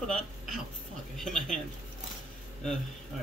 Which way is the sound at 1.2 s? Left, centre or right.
Centre.